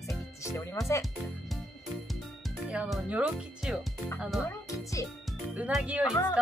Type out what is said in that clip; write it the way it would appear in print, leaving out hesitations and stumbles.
せん、一致しておりません。いや、ニョロ吉よ。ニョロ吉。うなぎより使